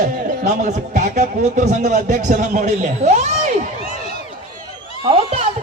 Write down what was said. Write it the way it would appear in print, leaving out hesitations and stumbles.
ನಮಗ ಕಾಕ ಕುಡುಕರ ಸಂಘದ ಅಧ್ಯಕ್ಷ ನಾನು ನೋಡಿಲ್ಲ. ಓಯ್! ಹೌದಾ?